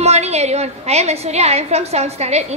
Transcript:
Morning everyone. I am Surya. I am from 7th standard.